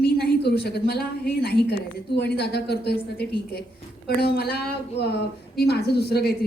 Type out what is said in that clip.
मी नाही करू शकत, मला हे नाही करायचं. तू आणि दादा करतोयस ना ते ठीक आहे, पण मला मी माझं दुसरं काहीतरी.